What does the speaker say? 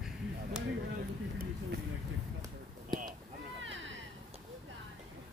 He's running around looking for utility next to. Oh. You got it.